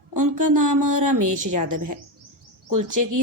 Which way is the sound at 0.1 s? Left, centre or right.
Right.